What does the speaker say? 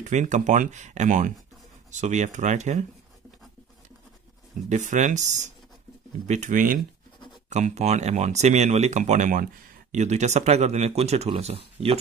Between compound amount. So we have to write here difference between compound amount, semi annually compound amount. यो दुईटा subtract गरिदिने, कुन चाहिँ ठुलो छ? यो।